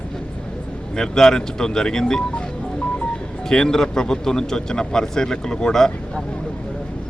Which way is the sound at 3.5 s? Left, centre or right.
Centre.